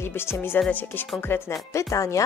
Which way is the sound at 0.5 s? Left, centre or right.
Left.